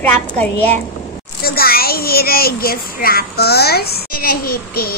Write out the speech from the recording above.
Rap कर रही है। तो गाइस ये रहे गिफ्ट रैपर्स, ये रही।